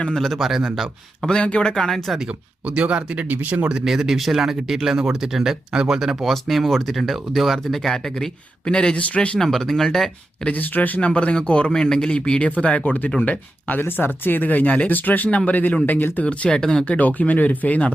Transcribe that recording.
എന്നുള്ളത് പറയുന്നുണ്ടാവും. അപ്പോൾ നിങ്ങൾക്ക് ഇവിടെ കാണാൻ സാധിക്കും, ഉദ്യോഗാർത്ഥിയുടെ ഡിവിഷൻ കൊടുത്തിട്ടുണ്ട്, ഏത് ഡിവിഷനിലാണ് കിട്ടിയിട്ടുള്ളതെന്ന് കൊടുത്തിട്ടുണ്ട്. അതുപോലെ തന്നെ പോസ്റ്റ് നെയിം കൊടുത്തിട്ടുണ്ട്, ഉദ്യോഗാർത്ഥിന്റെ കാറ്റഗറി, പിന്നെ രജിസ്ട്രേഷൻ നമ്പർ. നിങ്ങളുടെ രജിസ്ട്രേഷൻ നമ്പർ നിങ്ങൾക്ക് ഓർമ്മയുണ്ടെങ്കിൽ ഈ PDF താഴെ കൊടുത്തിട്ടുണ്ട്. അതിൽ സെർച്ച് ചെയ്ത് കഴിഞ്ഞാൽ രജിസ്ട്രേഷൻ നമ്പർ ഇതിലുണ്ടെങ്കിൽ തീർച്ചയായിട്ടും നിങ്ങൾക്ക് ഡോക്യുമെന്റ് വെരിഫൈ.